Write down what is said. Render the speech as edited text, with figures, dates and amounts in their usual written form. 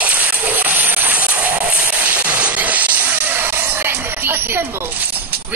Assemble.